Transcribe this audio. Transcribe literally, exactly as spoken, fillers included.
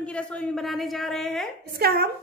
की रसोई में बनाने जा रहे हैं। इसका हम।